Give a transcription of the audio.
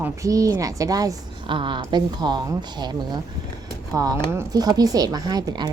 ของพี่เนี่ยจะได้ เป็นของแถมหรือ ของที่เขาพิเศษมาให้เป็นอะไร